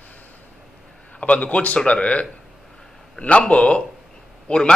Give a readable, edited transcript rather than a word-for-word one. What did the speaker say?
அப்போ அந்த கோச் சொல்கிறாரு, நம்ம ஒரு